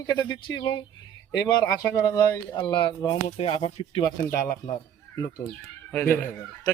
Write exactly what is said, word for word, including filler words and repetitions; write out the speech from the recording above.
কেটে দিচ্ছি এবং এবার আশা করা যায় আল্লাহর রহমতে আবার ফিফটি পার্সেন্ট ডাল আপনার নতুন বের হয়ে যাবে। হয়ে যাবে।